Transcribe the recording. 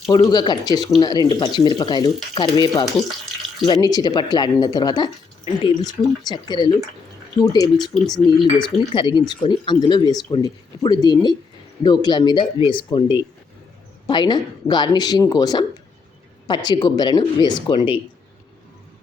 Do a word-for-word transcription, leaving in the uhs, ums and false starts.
పొడువుగా కట్ చేసుకున్న రెండు పచ్చిమిరపకాయలు, కరివేపాకు ఇవన్నీ చిటపట్లాడిన తర్వాత one table spoon చక్కెరలు, two table spoons నీళ్లు వేసుకుని కరిగించుకొని అందులో వేసుకోండి. ఇప్పుడు దీన్ని డోక్లా మీద వేసుకోండి. పైన గార్నిషింగ్ కోసం పచ్చి కొబ్బరిను వేసుకోండి.